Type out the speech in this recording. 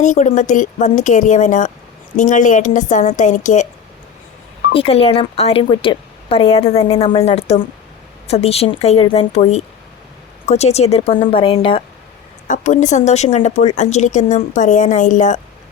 ഈ കുടുംബത്തിൽ വന്നു കയറിയവനാ. നിങ്ങളുടെ ഏട്ടന്റെ സ്ഥാനത്ത് എനിക്ക്. ഈ കല്യാണം ആരും കുറ്റം പറയാതെ തന്നെ നമ്മൾ നടത്തും. സതീശൻ കൈ കഴുകാൻ പോയി. കൊച്ചേച്ചി എതിർപ്പൊന്നും പറയണ്ട. അപ്പുവിന്റെ സന്തോഷം കണ്ടപ്പോൾ അഞ്ജലിക്കൊന്നും പറയാനായില്ല.